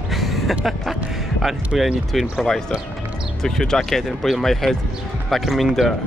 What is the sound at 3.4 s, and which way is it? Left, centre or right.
Speech, centre.